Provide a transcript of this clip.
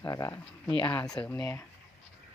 แล้วก็มีอาหารเสริมแหน่